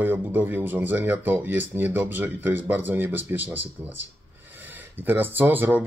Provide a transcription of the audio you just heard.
Obudowie urządzenia, to jest niedobrze i to jest bardzo niebezpieczna sytuacja. I teraz co zrobić?